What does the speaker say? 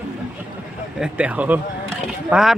แต๋ว ป้าน